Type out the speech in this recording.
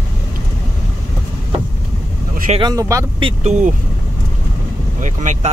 Estamos chegando no bar do Pitu. Vamos ver como é que tá.